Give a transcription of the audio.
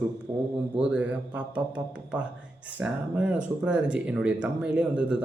போகும்போது அப்பா அப்பா அப்பா அப்பா செம சூப்பராக இருந்துச்சு. என்னுடைய தம்மையிலே வந்து இதுதான்.